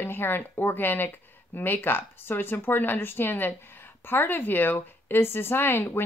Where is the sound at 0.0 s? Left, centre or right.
Left.